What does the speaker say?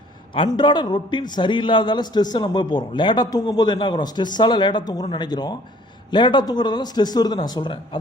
அன்றாட ரொட்டீன் சரியில்லாதால ஸ்ட்ரெஸ்ஸை நம்ம போகிறோம். லேட்டாக தூங்கும்போது என்ன ஆகிறோம்? ஸ்ட்ரெஸ்ஸால் லேட்டாக தூங்குறோம்னு நினைக்கிறோம். லேட்டாக தூங்குறதால ஸ்ட்ரெஸ் வருது நான் சொல்கிறேன்.